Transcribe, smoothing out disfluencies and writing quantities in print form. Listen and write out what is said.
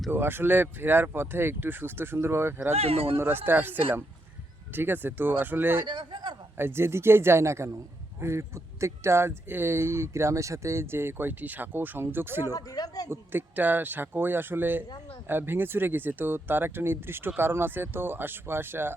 তো আসলে ফেরার পথে একটু সুস্থ সুন্দরভাবে ফেরার জন্য অন্য রাস্তায় আসছিলাম, ঠিক আছে। তো আসলে যেদিকেই যায় না কেন, প্রত্যেকটা এই গ্রামের সাথে যে কয়টি সাঁকো সংযোগ ছিল, প্রত্যেকটা সাঁকোই আসলে ভেঙে চুরে গেছে। তো তার একটা নির্দিষ্ট কারণ আছে। তো আশপাশ।